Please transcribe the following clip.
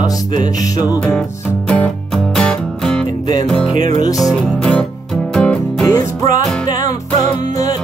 Their shoulders, and then the kerosene is brought down from the